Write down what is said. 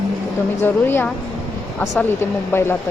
तुम्ही जरूर या असाल इथे मुंबईला तर.